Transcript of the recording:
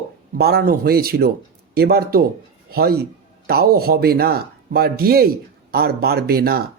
বাড়ানো হয়েছিল। এবার তো হয় তাও হবে না বা ডিএই আর বাড়বে না।